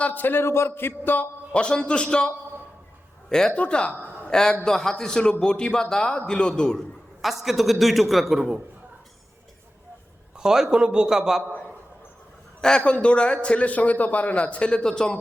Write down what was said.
তার ছেলের উপর ক্ষিপ্ত, অসন্তুষ্ট, এতটা একদম হাতে ছিল বটি বা দা, দিল দৌড়, আজকে তোকে দুই টুকরা করব। হয় কোনো বোকা বাপ এখন দৌড়ায়, ছেলের সঙ্গে তো পারে না, ছেলে তো।